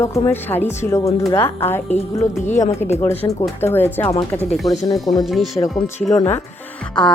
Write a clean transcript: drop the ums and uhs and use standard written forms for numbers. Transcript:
রকমের শাড়ি ছিল বন্ধুরা, আর এইগুলো দিয়েই আমাকে ডেকোরেশন করতে হয়েছে। আমার কাছে ডেকোরেশনের কোনো জিনিস সেরকম ছিল না। আর।